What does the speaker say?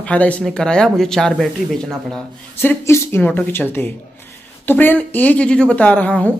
फायदा इसने कराया, मुझे 4 बैटरी बेचना पड़ा सिर्फ इस इन्वर्टर के चलते। तो फ्रेंड ये चीज़ें जो बता रहा हूँ।